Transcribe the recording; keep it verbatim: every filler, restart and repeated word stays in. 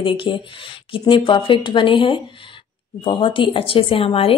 देखिए कितने परफेक्ट बने हैं, बहुत ही अच्छे से हमारे।